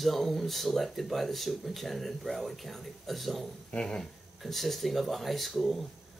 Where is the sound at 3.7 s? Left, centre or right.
Centre.